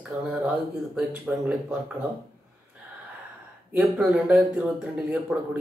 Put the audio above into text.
ராகு கேது பயிற்சி பலன்களை பார்க்கலாம். ஏப்ரல் 2022 ஏற்படக்கூடிய